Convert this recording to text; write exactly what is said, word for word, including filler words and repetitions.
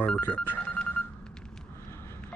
I ever catch.